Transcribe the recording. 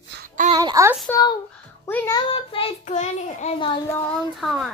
And also, we never played Granny in a long time.